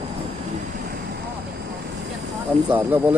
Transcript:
ทำสาดแล้วบ่